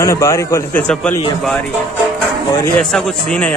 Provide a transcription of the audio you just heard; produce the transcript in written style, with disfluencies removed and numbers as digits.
मैंने बाहर ही खोले थे चप्पल, ये बाहर ही है। और ये ऐसा कुछ सीन है।